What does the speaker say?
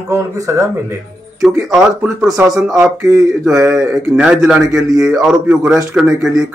उनको उनकी सजा मिलेगी। क्योंकि आज पुलिस प्रशासन आपकी जो है एक न्याय दिलाने के लिए, आरोपियों को अरेस्ट करने के लिए।